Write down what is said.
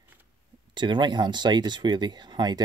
To the right hand side is where the high